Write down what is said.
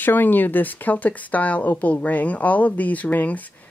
Showing you this Celtic style opal ring. All of these rings